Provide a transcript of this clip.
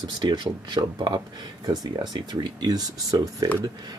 Substantial jump up because the SE3 is so thin.